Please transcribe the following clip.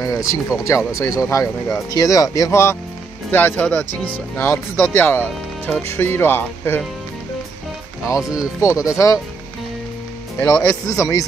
那个信佛教的，所以说它有那个贴这个莲花，这台车的精髓，然后字都掉了，Tertra，然后是 Ford 的车，LS 什么意思？